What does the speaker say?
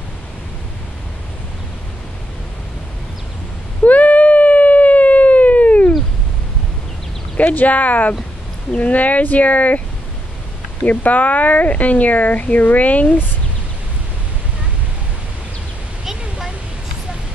Woo! Good job. And there's your bar and your rings.